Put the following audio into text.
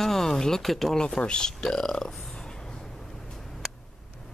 Oh, look at all of our stuff.